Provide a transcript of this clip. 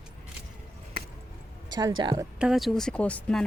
చాలా జాగ్రత్తగా చూసి కోస్తున్నాను.